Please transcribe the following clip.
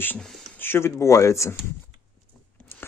Що відбувається?